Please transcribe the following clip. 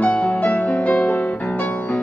(no speech)